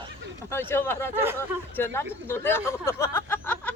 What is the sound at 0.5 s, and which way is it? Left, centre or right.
Speech, centre.